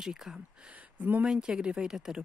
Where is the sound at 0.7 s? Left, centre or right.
Right.